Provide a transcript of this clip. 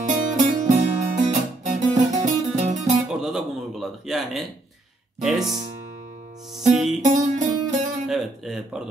Orada da bunu uyguladık. Yani S, C, evet pardon.